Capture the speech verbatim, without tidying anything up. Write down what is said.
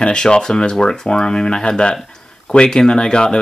Kind of show off some of his work for him. I mean, I had that Kwaiken that I got that